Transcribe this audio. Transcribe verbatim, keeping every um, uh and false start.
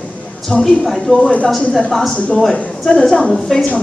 从一百多位到现在八十多位，真的让我非常。